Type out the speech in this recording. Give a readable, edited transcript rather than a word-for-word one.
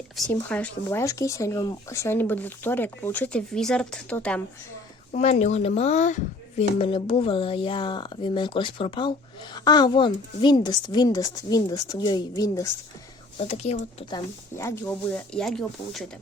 Всім хаюшки буваюшки, сьогодні буде туторіал, як отримати Wizard Тотем. У мене його нема, він в мене був, але він в мене колись пропав. А, вон, Windust, Windust, Windust, йой, Windust. Отакий от тотем. Як його отримати?